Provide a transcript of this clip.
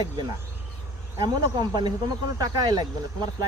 লাগবে না। এমনও কোম্পানি আছে তোমার কোনো টাকাই লাগবে না, তোমার।